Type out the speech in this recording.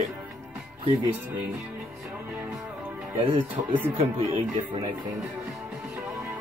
Previously. Yeah, this is completely different, I think.